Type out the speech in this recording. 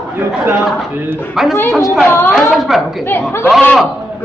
6, 4, 1. 마이너스 38. 마이너스 38. 오케이. 네,